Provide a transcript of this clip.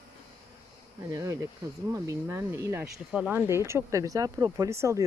Hani öyle kazınma bilmem ne ilaçlı falan değil. Çok da güzel propolis alıyor.